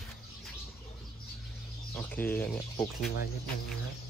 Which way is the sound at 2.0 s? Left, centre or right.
Centre.